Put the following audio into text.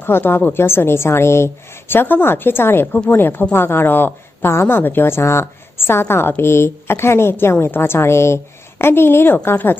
ခေါ်သွားဖို့ပြောဆိုနေကြတယ်။ရောက်ခမဖြစ်ကြတဲ့ဖိုးဖိုးနဲ့ဖွားဖွားကတော့ဘာမှမပြောကြ။စားတော့အပြီးအခန်းထဲပြန်ဝင်သွားကြတယ်။အန်တီလေးတို့ကားထွက်